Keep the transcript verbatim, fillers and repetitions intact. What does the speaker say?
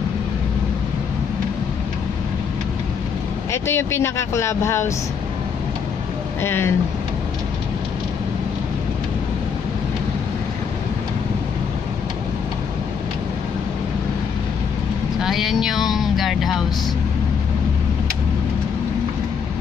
Ito yung pinaka-clubhouse. Ayan. So, ayan yung guardhouse.